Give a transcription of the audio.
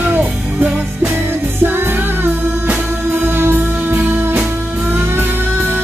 Dusk and the sun.